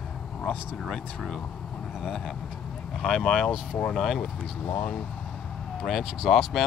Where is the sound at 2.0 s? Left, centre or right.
Centre.